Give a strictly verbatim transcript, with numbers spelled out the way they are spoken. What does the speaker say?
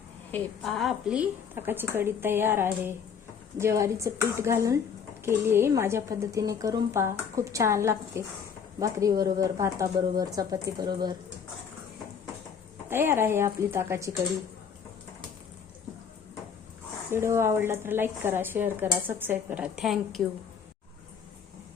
हे पहा, आपली ताकाची कढी तयार आहे. ज्वारीचं पीठ घालून केली आहे. माझ्या पद्धतीने करून पहा, खूप छान लागते. भाकरीबरोबर, भाताबरोबर, चपातीबरोबर तयार आहे आपली ताकाची कढी. व्हिडिओ आवडला तर लाईक करा, शेअर करा, सबस्क्राईब करा. Thank you.